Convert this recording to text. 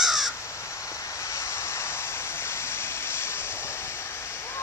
(no speech)